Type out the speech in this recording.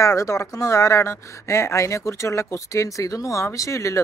അത് തുറക്കുന്നത് ആരാണ്, അതിനെക്കുറിച്ചുള്ള ക്വസ്റ്റ്യൻസ്, ഇതൊന്നും ആവശ്യമില്ലല്ലോ.